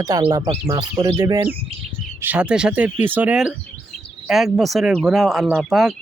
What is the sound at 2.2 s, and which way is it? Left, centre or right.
Speech, centre.